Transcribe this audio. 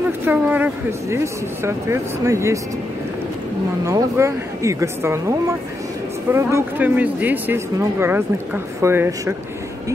Товаров здесь, соответственно, есть много и гастронома с продуктами. Здесь есть много разных кафешек. И